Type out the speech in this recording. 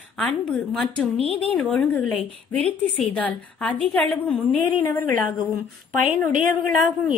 அன்பு மற்றும் நீதியின் ஒழுங்குகளை விருத்தி செய்தால் அதிக அளவு முன்னேறினவர்களாகவும் பயனுடையவர்களாகவும்.